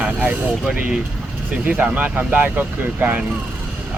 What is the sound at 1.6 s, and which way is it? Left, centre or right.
Speech, right.